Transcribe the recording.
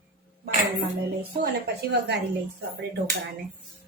બાઉલમાં લઈ લઈશું અને પછી વઘારી લઈશું આપણે ઢોકળાને.